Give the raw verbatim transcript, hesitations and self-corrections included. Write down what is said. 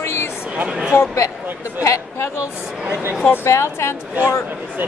Four be- the pe- pedals, four belt and four.